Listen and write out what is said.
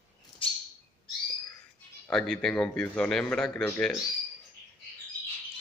Aquí tengo un pinzón hembra, creo que es.